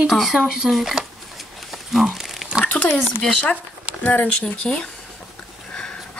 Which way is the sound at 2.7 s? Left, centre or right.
Left.